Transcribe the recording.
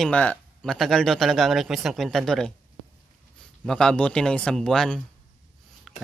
Matagal daw talaga ang request ng kwentador eh. Baka abutin ng isang buwan.